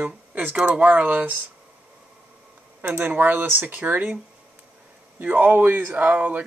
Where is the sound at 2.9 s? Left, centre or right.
Right.